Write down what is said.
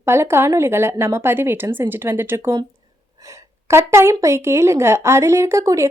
பல காணொளிகளை நம்ம பதிவேற்றம் செஞ்சுட்டு வந்துட்டு இருக்கோம். கட்டாயம் போய் கேளுங்க. அதில் இருக்கக்கூடிய